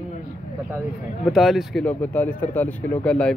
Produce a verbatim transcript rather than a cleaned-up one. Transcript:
बतालीस kilo, बतालीस तरतालीस kilo का live.